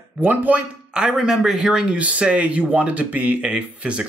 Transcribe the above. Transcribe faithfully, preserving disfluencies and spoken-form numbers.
One point, I remember hearing you say you wanted to be a physics